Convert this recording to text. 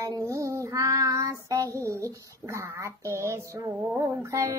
हाँ सही घाते सुघर।